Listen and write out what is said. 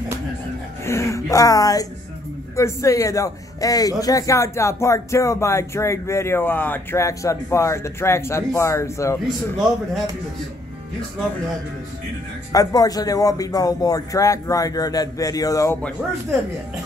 All right. We'll see you, though. Hey, check out part 2 of my train video, Tracks on Fire. The Track's on Fire. So peace and love and happiness. Peace, love, and happiness. Unfortunately, there won't be no more track grinder in that video, though. But where's them yet?